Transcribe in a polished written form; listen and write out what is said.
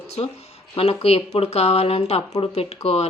మనకు ఎప్పుడు కావాలంటే అప్పుడు పెట్టుకోవాలి.